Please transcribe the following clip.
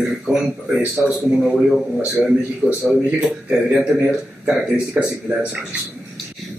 Con estados como Nuevo León, como la Ciudad de México, el Estado de México, que deberían tener características similares a Jalisco.